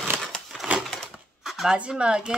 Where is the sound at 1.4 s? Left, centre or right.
Centre.